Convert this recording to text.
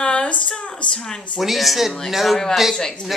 I was trying to When he said no dick,